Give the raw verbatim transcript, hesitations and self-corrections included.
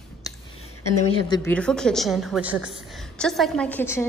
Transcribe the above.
And then we have the beautiful kitchen, which looks just like my kitchen.